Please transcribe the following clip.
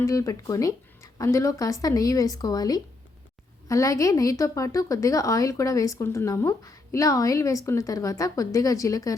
పెట్టుకొని అందులో కాస్త నెయ్యి వేసుకోవాలి. అలాగే నెయ్యితో పాటు కొద్దిగా ఆయిల్ కూడా వేసుకుంటున్నాము. ఇలా ఆయిల్ వేసుకున్న తర్వాత కొద్దిగా జీలకర్ర.